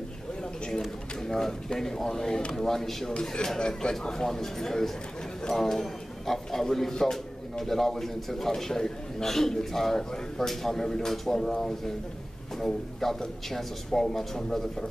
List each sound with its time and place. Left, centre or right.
0.7 s speech: centre
3.1 s a man's voice: left